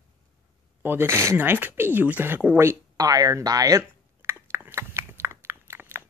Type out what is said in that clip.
Well, this knife could be used as a great iron diet.